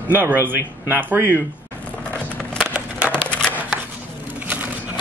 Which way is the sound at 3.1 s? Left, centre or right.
Centre.